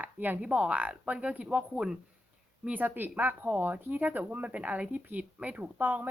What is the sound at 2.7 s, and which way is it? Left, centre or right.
Speech, right.